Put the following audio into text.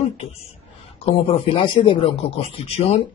Adultos, como profilaxis de broncoconstricción.